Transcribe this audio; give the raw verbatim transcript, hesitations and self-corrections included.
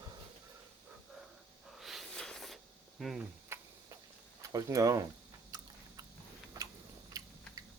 음, 맛있네.